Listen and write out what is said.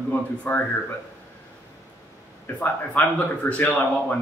Going too far here, but if I'm looking for sale, I want one.